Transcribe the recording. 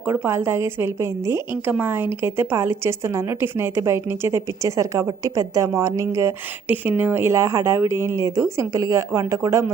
కూడా పాలు తాగేసి వెళ్ళిపోయింది. ఇంకా మా ఆయనకైతే పాలు ఇచ్చేస్తున్నాను. టిఫిన్ అయితే బయట నుంచే తెప్పించేశారు కాబట్టి పెద్ద మార్నింగ్ టిఫిన్ ఇలా హడావిడి ఏం లేదు. సింపుల్గా వంట కూడా.